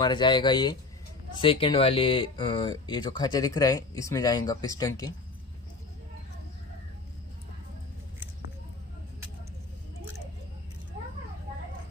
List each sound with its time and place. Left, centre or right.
0.0 s speech: centre